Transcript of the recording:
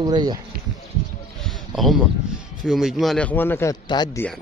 مريح. هم فيهم اجمال يا اخواننا كانت تعدي يعني.